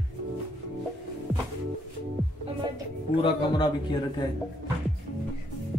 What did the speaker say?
पूरा कमरा बिखेर रखा है।